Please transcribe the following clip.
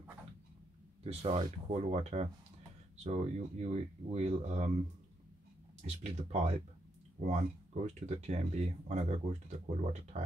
This side cold water. So you will split the pipe. One goes to the TMB, one other goes to the cold water.